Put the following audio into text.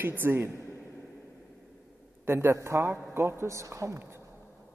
Sehen. Denn der Tag Gottes kommt.